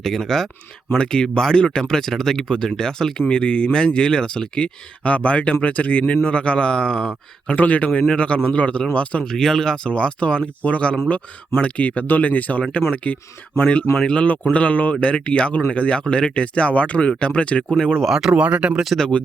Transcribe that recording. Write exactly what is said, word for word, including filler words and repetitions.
కనుక మనకి బాడీలో టెంపరేచర్ ఎట్ట తగ్గిపోద్ది అంటే అసలుకి మీరు ఇమాజిన్ చేయలేరు. అసలుకి ఆ బాడీ టెంపరేచర్ ఎన్నెన్నో రకాల కంట్రోల్ చేయడం ఎన్నెన్నో రకాల మందులు వాడతారు. కానీ వాస్తవానికి రియల్గా అసలు వాస్తవానికి పూర్వకాలంలో మనకి పెద్దోళ్ళు ఏం చేసేవాళ్ళంటే మనకి మన మన ఇళ్ళల్లో కుండలలో డైరెక్ట్ ఈ ఆకులు ఉన్నాయి కదా, ఈ ఆకులు డైరెక్ట్ వేస్తే ఆ వాటర్ టెంపరేచర్ ఎక్కువ ఉన్నాయి కూడా water water temperature తగ్గుద్ది.